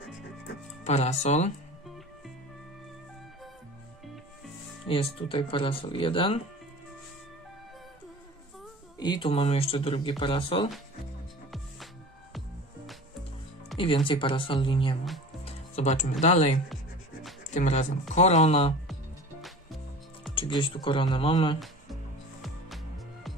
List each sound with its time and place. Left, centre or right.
0.8 s speech: left
4.8 s speech: left
9.0 s speech: centre
13.7 s speech: left
20.3 s speech: centre